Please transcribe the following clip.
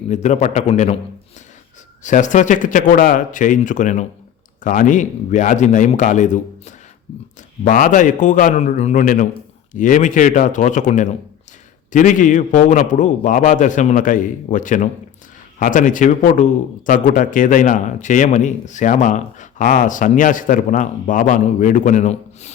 నిద్ర పట్టకుండెను. శస్త్రచికిత్స కూడా చేయించుకొనెను. కానీ వ్యాధి నయం కాలేదు. బాధ ఎక్కువగా నుండెను. ఏమి చేయుట తోచకుండెను. తిరిగి పోవునప్పుడు బాబా దర్శనమునకై వచ్చెను. అతని చెవిపోటు తగ్గుటకేదైనా చేయమని శ్యామ ఆ సన్యాసి తరపున బాబాను వేడుకొనెను.